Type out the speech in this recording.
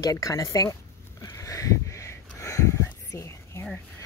Kind of thing. Let's see here.